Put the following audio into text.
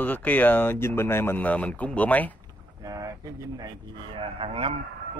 Cái dinh bên đây mình cúng bữa mấy? Cái dinh này thì hàng năm.